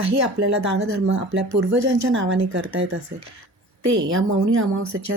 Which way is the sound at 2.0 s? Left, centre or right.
Right.